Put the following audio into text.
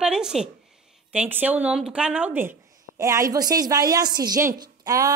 Aparecer. Tem que ser o nome do canal dele. É, aí vocês vão e assistem, gente.